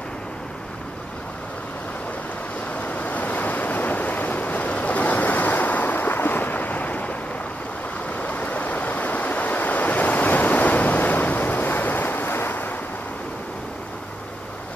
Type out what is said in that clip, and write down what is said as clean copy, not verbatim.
(no speech)